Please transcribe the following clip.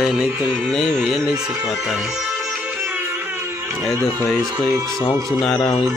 नहीं तो नहीं भैया, नहीं सीख पाता है। ये देखो, इसको एक सॉन्ग सुना रहा हूँ।